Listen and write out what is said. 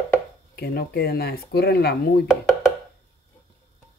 Que no quede nada. Escúrrenla muy bien.